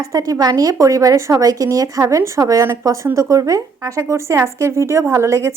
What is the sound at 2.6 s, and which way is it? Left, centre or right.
Speech, right.